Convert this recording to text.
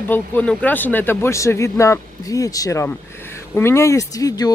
Балконы украшены, это больше видно вечером. У меня есть видео.